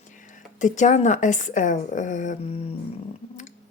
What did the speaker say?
Тетяна СЛ.